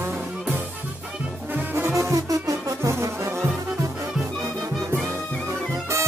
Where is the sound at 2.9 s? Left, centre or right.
Right.